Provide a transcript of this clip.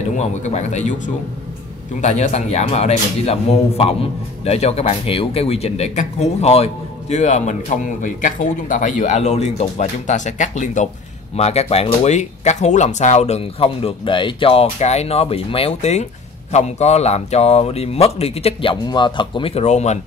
Đúng không? Thì các bạn có thể vuốt xuống. Chúng ta nhớ tăng giảm, ở đây mình chỉ là mô phỏng để cho các bạn hiểu cái quy trình để cắt hú thôi, chứ mình không, vì cắt hú chúng ta phải vừa alo liên tục và chúng ta sẽ cắt liên tục. Mà các bạn lưu ý cắt hú làm sao đừng không được để cho cái nó bị méo tiếng, không có làm cho đi mất đi cái chất giọng thật của micro mình.